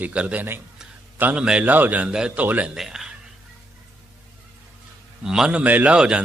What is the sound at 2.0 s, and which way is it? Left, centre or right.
Speech, centre.